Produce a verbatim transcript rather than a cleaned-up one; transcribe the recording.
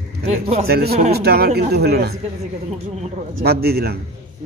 তাহলে সবুজটা আমার কিন্তু হলো না, বাদ দিয়ে দিলাম।